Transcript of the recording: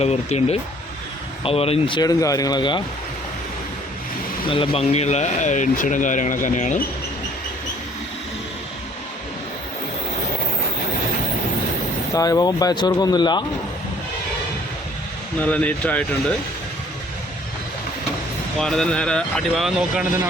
വൃത്തിയുണ്ട്. അതുപോലെ ഇൻസൈഡും കാര്യങ്ങളൊക്കെ നല്ല ഭംഗിയുള്ള ഇൻസൈഡും കാര്യങ്ങളൊക്കെ തന്നെയാണ്. താഴ്ഭാഗം പാച്ച് വർക്കൊന്നുമില്ല, നല്ല നീറ്റായിട്ടുണ്ട്. വാഹനത്തിന് നേരെ അടിഭാഗം നോക്കുകയാണെങ്കിൽ തന്നെ.